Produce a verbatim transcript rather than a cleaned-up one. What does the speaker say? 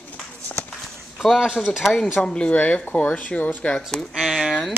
Clash of the Titans on Blu-ray, of course, you always got to. And